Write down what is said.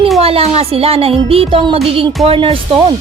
Naniniwala nga sila na hindi ito ang magiging cornerstone.